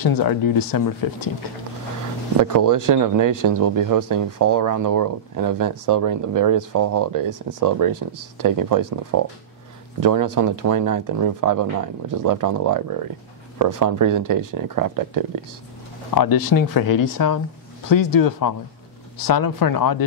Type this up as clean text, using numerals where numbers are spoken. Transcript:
Are due December 15th. The Coalition of Nations will be hosting Fall Around the World, an event celebrating the various fall holidays and celebrations taking place in the fall. Join us on the 29th in room 509, which is left on the library, for a fun presentation and craft activities. Auditioning for Hadestown? Please do the following. Sign up for an audition.